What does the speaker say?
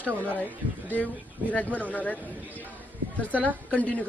होणार आहे, देव विराजमान होणार आहेत. तर चला कंटिन्यू.